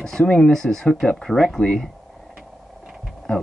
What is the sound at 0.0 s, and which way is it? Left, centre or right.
Speech, centre.